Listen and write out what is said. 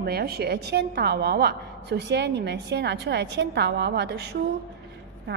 我们要学千岛娃娃。首先，你们先拿出来千岛娃娃的书。然